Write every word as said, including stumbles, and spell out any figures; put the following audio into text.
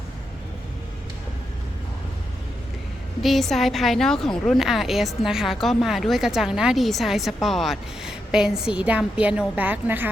ดีไซน์ภายนอกของรุ่น อาร์ เอส นะคะ ก็มาด้วยกระจังหน้าดีไซน์สปอร์ต เป็นสีดำ piano black นะคะ